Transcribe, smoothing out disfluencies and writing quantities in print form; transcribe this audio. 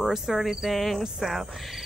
or anything. So